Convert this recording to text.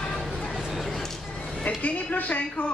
Evgeni Plushenko.